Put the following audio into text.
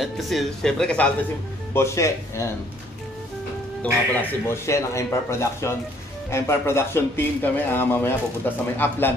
At kasi, syempre kasama si Boshe. Ayan. Ito nga pala si Boshe ng Empire Production. Empire Production Team kami. Mamaya pupunta sa may Upland.